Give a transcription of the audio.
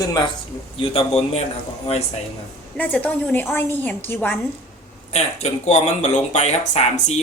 ขึ้นมาอยู่ตางบนแมส เฮาก็อ้อยใส่มา แล้วจะต้องอยู่ในอ้อยนี่แหมกี่วัน จ๋นกว่ามันบ่ลงไปครับ 3-4